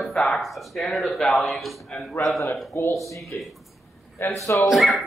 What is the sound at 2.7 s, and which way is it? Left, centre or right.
Speech, left.